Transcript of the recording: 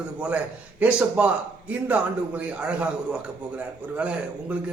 போல ஏசப்பா இந்த ஆண்டு உங்களை அழகாக உருவாக்க போகிறார். ஒருவேளை உங்களுக்கு